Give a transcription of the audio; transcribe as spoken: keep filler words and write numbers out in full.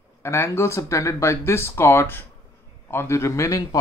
An angle subtended by this chord on the remaining part.